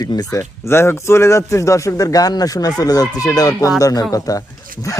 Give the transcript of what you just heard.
নিছে। যাই হোক, চলে যাচ্ছিস, দর্শকদের গান না শুনে চলে যাচ্ছিস, সেটা আবার কোন ধরনের কথা?